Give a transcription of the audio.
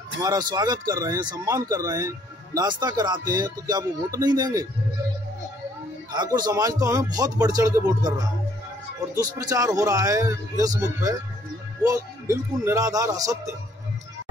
हमारा स्वागत कर रहे हैं, सम्मान कर रहे हैं, नाश्ता कराते हैं, तो क्या वो वोट नहीं देंगे? ठाकुर समाज तो हमें बहुत बढ़ चढ़ के वोट कर रहा है और दुष्प्रचार हो रहा है फेसबुक पे, वो बिल्कुल निराधार असत्य।